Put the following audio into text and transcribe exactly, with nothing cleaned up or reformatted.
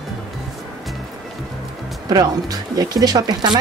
Pronto. E aqui deixa eu apertar mais.